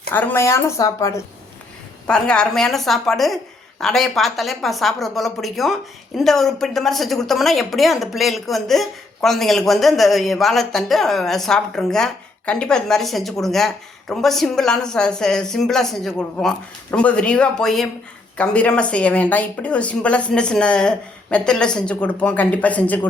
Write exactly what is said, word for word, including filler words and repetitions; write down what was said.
அருமையான சாப்பாடு பாருங்கள், அருமையான சாப்பாடு. அடையை பார்த்தாலே இப்போ சாப்பிட்றது போல் பிடிக்கும். இந்த ஒரு இந்த மாதிரி செஞ்சு கொடுத்தோம்னா எப்படியும் அந்த பிள்ளைகளுக்கு வந்து குழந்தைங்களுக்கு வந்து அந்த வாழைத்தண்டு சாப்பிட்ருங்க. கண்டிப்பாக இது மாதிரி செஞ்சு கொடுங்க. ரொம்ப சிம்பிளான ச சிம்பிளாக செஞ்சு கொடுப்போம். ரொம்ப விரிவாக போய் கம்பீரமாக செய்ய வேண்டாம். இப்படி ஒரு சிம்பிளாக சின்ன சின்ன மெத்தடில் செஞ்சு கொடுப்போம். கண்டிப்பாக செஞ்சு கொடு.